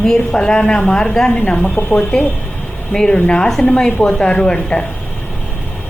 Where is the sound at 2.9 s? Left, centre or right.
Centre.